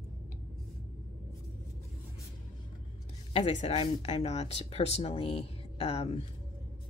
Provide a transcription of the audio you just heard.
As I said, I'm not personally